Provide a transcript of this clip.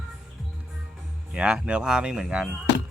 เนี่ยเนื้อผ้าไม่เหมือนกัน